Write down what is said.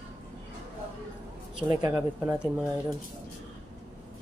So, like kakabit pa natin mga idol.